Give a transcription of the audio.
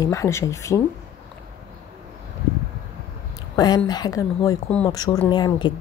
ما إحنا شايفين. واهم حاجة ان هو يكون مبشور ناعم جدا.